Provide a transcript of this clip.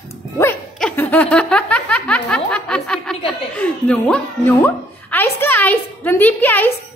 No, नहीं करते। No no, ice का आइस, रणदीप की आइस।